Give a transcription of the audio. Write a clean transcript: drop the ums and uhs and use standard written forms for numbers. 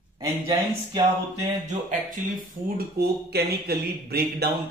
Enzymes क्या होते हैं? जो एक्चुअली फूड को chemically break down.